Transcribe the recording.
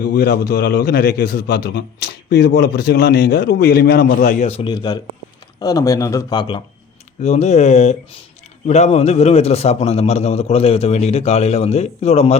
உயிராபத்து வர அளவுக்கு நிறைய கேசஸ் பார்த்துருக்கோம். இப்போ இது போல் பிரச்சனைகள்லாம் நீங்கள் ரொம்ப எளிமையான மருந்து ஐயா சொல்லியிருக்காரு. அதை நம்ம என்னன்றது பார்க்கலாம். இது வந்து விடாமல் வந்து வெறும் வயிற்றுல சாப்பிடணும். இந்த மருந்தை வந்து குலதெய்வத்தை வேண்டிக்கிட்டு காலையில் வந்து இதோட மருந்து.